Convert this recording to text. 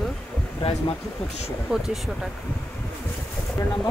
Price মাত্র 2500 টাকা। 2500 টাকা। নাম্বার।